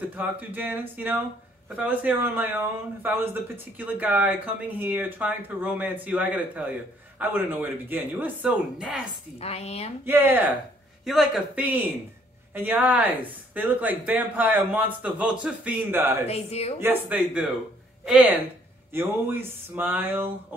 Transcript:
To talk to, Janice, you know? If I was here on my own, if I was the particular guy coming here trying to romance you, I gotta tell you, I wouldn't know where to begin. You are so nasty. I am? Yeah. You're like a fiend. And your eyes, they look like vampire monster vulture fiend eyes. They do? Yes, they do. And you always smile.